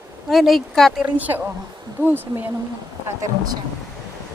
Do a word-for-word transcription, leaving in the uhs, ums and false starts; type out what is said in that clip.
Ngayon ay Catherine siya, oh. Doon sa may ano, Catherine siya.